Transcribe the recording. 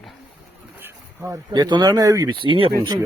Harika. Betonarme ev gibi yeni yapılmış gibi.